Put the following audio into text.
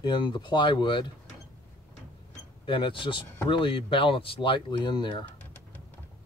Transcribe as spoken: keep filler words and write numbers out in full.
in the plywood, and it's just really balanced lightly in there.